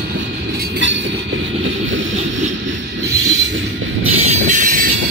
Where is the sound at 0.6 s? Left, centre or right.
Right.